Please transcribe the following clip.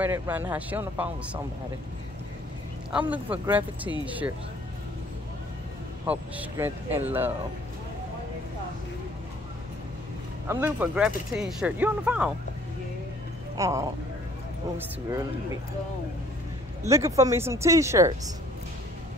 Right around the house. She on the phone with somebody. I'm looking for graphic t-shirts. Hope, strength, and love. I'm looking for a graphic t-shirt. You on the phone? Yeah. Oh, it was too early to be looking for me some t-shirts.